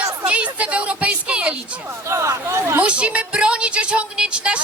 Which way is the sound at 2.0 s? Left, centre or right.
Right.